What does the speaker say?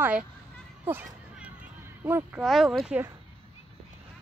Oh, I'm gonna cry over here.